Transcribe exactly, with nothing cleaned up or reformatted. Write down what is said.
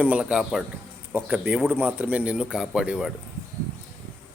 మిమ్మల్ని కాపాడరు. ఒక్క దేవుడు మాత్రమే నిన్ను కాపాడేవాడు.